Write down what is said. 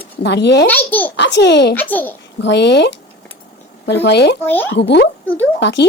দাঁড়িয়ে আছে। আছে। ঘয়ে বল, ঘয়ে ঘুঘু পাখি।